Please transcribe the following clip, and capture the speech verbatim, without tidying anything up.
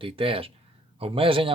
Теж. Обмеження.